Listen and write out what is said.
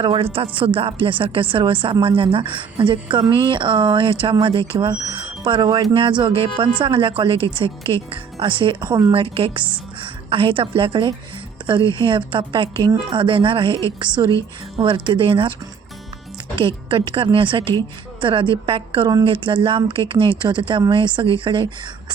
परवडतात सुद्धा आपल्यासारख्या सर्वसामान्यांना, म्हणजे कमी ह्याच्यामध्ये किंवा परवडण्याजोगे पण चांगल्या क्वालिटीचे केक, असे होममेड केक्स आहेत आपल्याकडे. तरी हे आता पॅकिंग देणार आहे, एक सुरी वरती देणार केक कट करण्यासाठी. तर आधी पॅक करून घेतलं, लांब केक न्यायचे होते, त्यामुळे सगळीकडे.